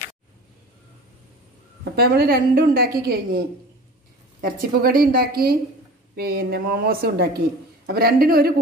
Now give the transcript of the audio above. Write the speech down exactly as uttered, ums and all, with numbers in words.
അപ്പോൾ നമ്മൾ രണ്ടും ഉണ്ടാക്കി കഴിഞ്ഞ്, ഇറച്ചിപ്പുകടി ഉണ്ടാക്കി, പിന്നെ മോമോസും ഉണ്ടാക്കി. അപ്പോൾ രണ്ടിനും ഒരു.